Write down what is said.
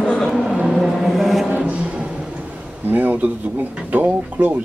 У меня вот этот door close.